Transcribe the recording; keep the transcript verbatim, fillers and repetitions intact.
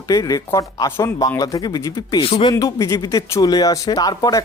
Record আসন বাংলা থেকে BJP পেয়ে শুভেন্দু বিজেপিতে চলে আসে। তারপর।